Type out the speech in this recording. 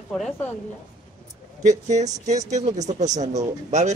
Por eso. ¿Qué es lo que está pasando? ¿Va a haber